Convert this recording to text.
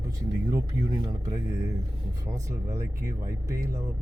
போச்சு. இந்த Europe union ஆன பிறகு ஃப்ரான்ஸில் வேலைக்கு வாய்ப்பே இல்லாமல்.